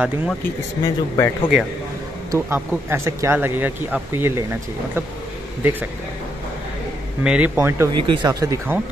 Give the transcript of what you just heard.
दूंगा कि इसमें जो बैठोगे आप तो आपको ऐसा क्या लगेगा कि आपको ये लेना चाहिए। मतलब देख सकते हो, मेरे point of view के हिसाब से दिखाऊं।